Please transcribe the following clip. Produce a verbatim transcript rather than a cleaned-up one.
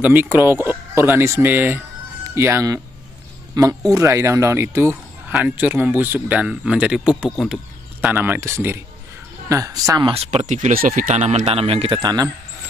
Mikroorganisme yang mengurai daun-daun itu hancur, membusuk, dan menjadi pupuk untuk tanaman itu sendiri. Nah, sama seperti filosofi tanaman-tanaman yang kita tanam.